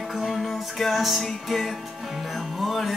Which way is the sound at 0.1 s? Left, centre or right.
Centre.